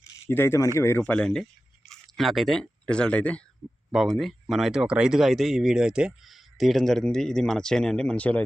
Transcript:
ఇదైతే మనకి 1000 రూపాయలే అండి. నాకైతే రిజల్ట్ అయితే బాగుంది. మనం అయితే ఒక రైతుగా అయితే ఈ వీడియో అయితే తీయడం జరుగుతుంది. ఇది మన చేను అండి. మన చేలో.